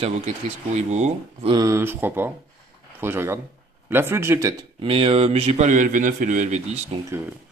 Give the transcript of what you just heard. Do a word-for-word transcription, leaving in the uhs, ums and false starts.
Invocatrice Kuriboh. Euh, je crois pas. Faudrait que je regarde. La flûte, j'ai peut-être. Mais, euh, mais j'ai pas le L V neuf et le L V dix, donc... Euh,